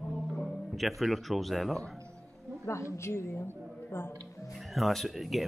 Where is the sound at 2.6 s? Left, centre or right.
Left.